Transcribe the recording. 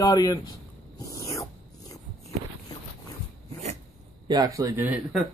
Audience. He actually did it.